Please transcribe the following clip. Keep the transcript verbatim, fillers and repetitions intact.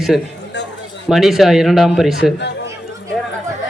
மனிஷா இரண்டாம் பரிசு.